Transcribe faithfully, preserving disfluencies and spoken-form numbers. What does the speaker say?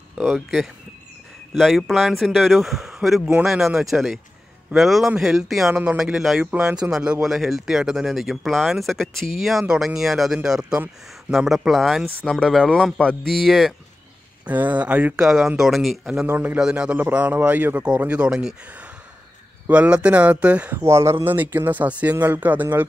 Okay, live പ്ലാന്റ്സിന്റെ ഒരു ഒരു ഗുണം എന്നാന്ന് വെച്ചാലേ, വെള്ളം ഹെൽത്തി ആണെന്നുണ്ടെങ്കിൽ ലൈവ് പ്ലാന്റ്സ് നല്ലതുപോലെ ഹെൽത്തി ആയിട്ട് തന്നെ നിൽക്കും. പ്ലാന്റ്സ് ഒക്കെ ചെയ്യാൻ തുടങ്ങിയാൽ അതിന്റെ അർത്ഥം നമ്മുടെ പ്ലാന്റ്സ്, നമ്മുടെ വെള്ളം പതിയെ അഴുക്കാകാൻ തുടങ്ങി, അല്ലെന്നുണ്ടെങ്കിൽ അതിനകത്തുള്ള പ്രാണവായുവൊക്കെ കുറഞ്ഞു തുടങ്ങി. വെള്ളത്തിനകത്ത് വളർന്ന് നിൽക്കുന്ന സസ്യങ്ങൾക്ക് അതുങ്ങൾക്ക്.